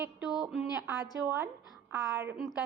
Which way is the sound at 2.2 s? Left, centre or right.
Centre.